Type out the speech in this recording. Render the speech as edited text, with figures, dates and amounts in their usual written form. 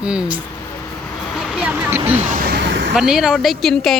วันนี้เราได้กินแกง